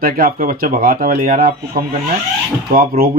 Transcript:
है कि आपका बच्चा भगाता हुआ ले आ रहा है, आपको कम करना है तो आप रोक।